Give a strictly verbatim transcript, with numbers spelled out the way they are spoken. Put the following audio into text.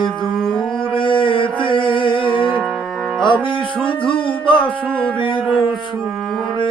দূরেতে, আমি শুধু বাঁশরীর সুরে।